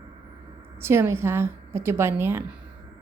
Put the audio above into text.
เชื่อไหมคะ ปัจจุบันเนี้ย